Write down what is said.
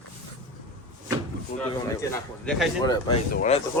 નીચે નાખવાનું. દેખાય છે? વળે ભાઈ, તો વળે તો.